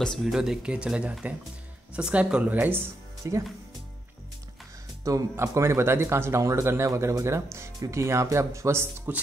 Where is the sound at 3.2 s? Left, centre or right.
Right.